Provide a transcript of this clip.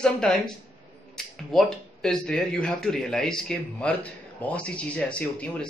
Sometimes what is there, you have to realize कि मर्द बहुत सी चीज़ें ऐसी होती हैं वो।